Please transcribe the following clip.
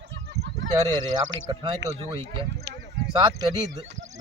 કે અરે રે, આપણી કઠણાઈ તો જુઓ. એ કે 7 પેઢી.